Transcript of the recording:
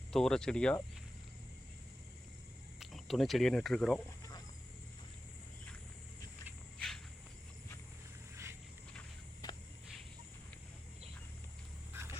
தூர செடியாக துணை செடியாக நட்டுருக்கிறோம்.